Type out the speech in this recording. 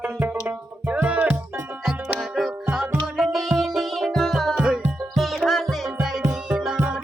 একবারও খবর নিলি না, কি হালে যায় দিন।